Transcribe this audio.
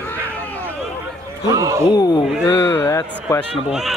Ooh, that's questionable.